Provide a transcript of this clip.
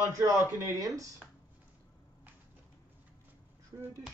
Montreal Canadiens.